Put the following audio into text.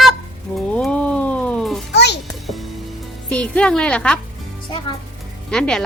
โอ้ อุ้ย สี่เครื่องเลยเหรอครับ ใช่ครับ งั้นเดี๋ยว